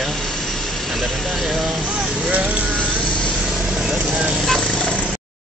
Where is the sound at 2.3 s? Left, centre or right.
Right.